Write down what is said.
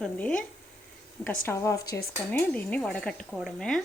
ఇంకా stove off చేసుకొని దీన్ని వడకట్టుకోవడమే.